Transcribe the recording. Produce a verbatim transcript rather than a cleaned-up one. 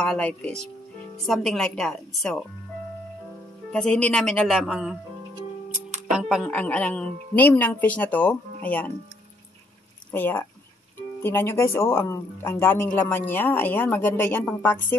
Balay fish. Something like that. So, kasi hindi namin alam ang ang pang ang, ang name ng fish na to. Ayan. Kaya tingnan nyo guys, oh, ang ang daming laman niya. Ayan, maganda yan pang paksiw.